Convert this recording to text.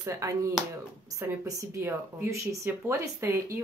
Они сами по себе вьющиеся, пористые и